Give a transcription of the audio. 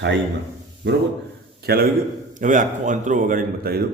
સ્થાયીમાં, બરોબર? ખ્યાલ આવી ગયો? હવે આખો અંતરો વગાડીને બતાવી દઉં.